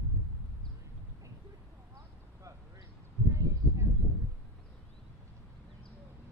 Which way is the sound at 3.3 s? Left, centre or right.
Right.